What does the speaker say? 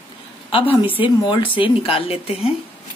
अब हम इसे मोल्ड से निकाल लेते हैं।